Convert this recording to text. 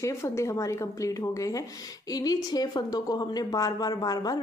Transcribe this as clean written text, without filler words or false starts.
6 फंदे हमारे कंप्लीट हो गए हैं। इन्हीं 6 फंदों को हमने बार बार बार बार।